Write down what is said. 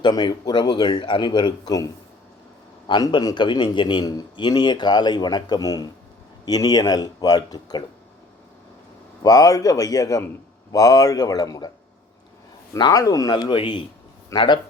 தமிழ் உறவுகள் அனைவருக்கும் அன்பன் கவிநெஞ்சனின் இனிய காலை வணக்கமும் இனிய நல் வாழ்த்துக்களும். வாழ்க வையகம், வாழ்க வளமுடன். நாளும் நல்வழி.